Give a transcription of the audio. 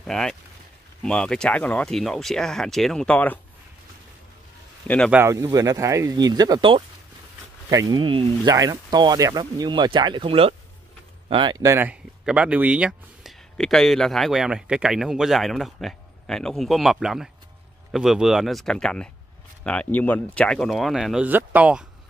Đấy. Mà cái trái của nó thì nó cũng sẽ hạn chế, nó không to đâu. Nên là vào những cái vườn lá thái nhìn rất là tốt, cảnh dài lắm, to đẹp lắm, nhưng mà trái lại không lớn. Đấy, đây này, các bác lưu ý nhé. Cái cây lá thái của em này, cái cành nó không có dài lắm đâu. Này, đấy, nó không có mập lắm này. Nó vừa vừa, nó cằn cằn này. Đấy, nhưng mà trái của nó này nó rất to.